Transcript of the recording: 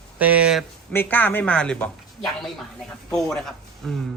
แต่เมกาไม่มาเลยบอก ยังไม่มาเลยครับโปรนะครับ อืม